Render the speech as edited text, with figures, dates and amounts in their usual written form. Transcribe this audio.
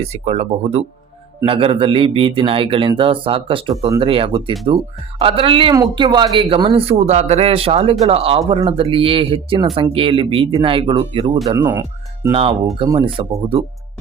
ಕೊಳ್ಳಬಹುದು. ನಗರದಲ್ಲಿ ಬೀದಿ ನಾಯಿಗಳಿಂದ ಸಾಕಷ್ಟು ತೊಂದರೆಯಾಗುತ್ತಿದ್ದು, ಅದರಲ್ಲಿ ಮುಖ್ಯವಾಗಿ ಗಮನಿಸುವುದಾದರೆ ಶಾಲೆಗಳ ಆವರಣದಲ್ಲಿಯೇ ಹೆಚ್ಚಿನ ಸಂಖ್ಯೆಯಲ್ಲಿ ಬೀದಿ ನಾಯಿಗಳು ಇರುವುದನ್ನು ನಾವು ಗಮನಿಸಬಹುದು.